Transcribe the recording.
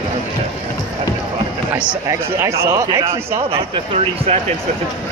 I actually saw that. Out to 30 seconds.